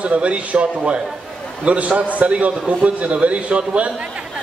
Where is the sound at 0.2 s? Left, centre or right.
Right.